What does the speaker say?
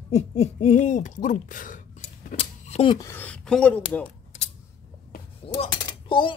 오, 밥그릇 통 가지고 그냥. 우와, 통.